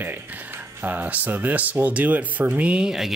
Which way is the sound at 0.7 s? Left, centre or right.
Right.